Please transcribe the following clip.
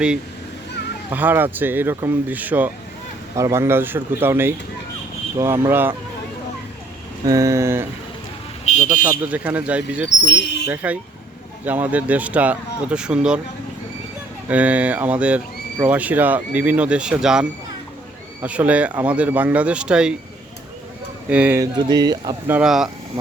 পাহাড় আছে, এরকম দৃশ্য আর বাংলাদেশের কোথাও নেই। তো আমরা যথাসাধ্য যেখানে যাই ভিজিট করি, দেখাই যে আমাদের দেশটা কত সুন্দর। আমাদের প্রবাসীরা বিভিন্ন দেশে যান, আসলে আমাদের বাংলাদেশটাই যদি আপনারা।